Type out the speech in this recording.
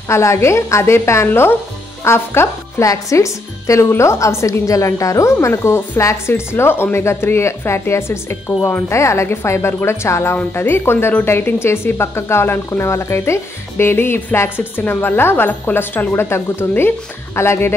అలాగే అదే ప్యాన్లో half cup flax seeds, తెలుగులో అవిసె గింజలు అంటారు. మనకు ఫ్లాక్స్ సీడ్స్లో omega 3 fatty acids ఎక్కువగా ఉంటాయి. అలాగే ఫైబర్ కూడా చాలా ఉంటుంది. కొందరు డైటింగ్ చేసి బక్కగా కావాలనుకునే వాళ్ళకైతే డైలీ ఈ ఫ్లాక్స్ సీడ్స్ తినడం వల్ల వాళ్ళకి కొలెస్ట్రాల్ కూడా తగ్గుతుంది. అలాగే.